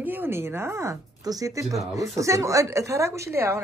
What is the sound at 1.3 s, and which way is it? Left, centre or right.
A woman's voice, right.